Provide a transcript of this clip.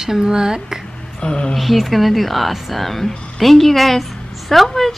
Him luck. He's gonna do awesome. Thank you guys so much.